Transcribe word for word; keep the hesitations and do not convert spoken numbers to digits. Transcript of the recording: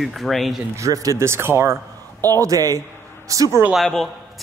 Grange and drifted this car all day. Super reliable.